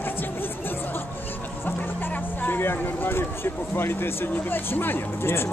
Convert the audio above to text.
Ciebie jak normalnie się pochwali, to jeszcze nie do wytrzymania. Nie.